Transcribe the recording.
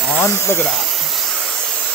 On, look at that.